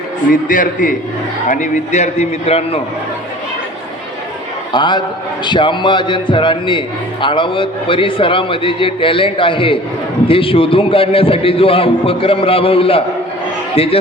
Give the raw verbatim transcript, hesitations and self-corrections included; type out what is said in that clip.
विद्यार्थी आणि विद्यार्थी मित्रांनो, आज श्याम महाजन सरांनी अडावद परिसरामध्ये जे टॅलेंट आहे ते शोधून काढण्यासाठी जो हा उपक्रम राबवला, त्याच्या.